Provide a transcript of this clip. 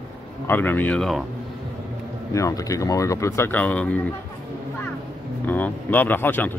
Armia mi nie dała. Nie mam takiego małego plecaka. No, dobra, chodź, Antoś.